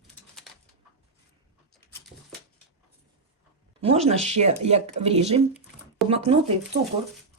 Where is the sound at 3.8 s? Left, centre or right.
Centre.